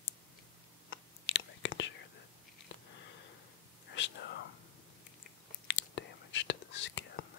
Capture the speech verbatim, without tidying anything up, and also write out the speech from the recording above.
Making sure that there's no damage to the skin.